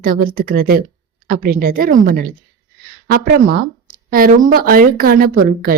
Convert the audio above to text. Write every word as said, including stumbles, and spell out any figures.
தவிர்த்துக்கிறது அப்படின்றது ரொம்ப நல்லது. அப்புறமா ரொம்ப அழுக்கான பொருட்கள்.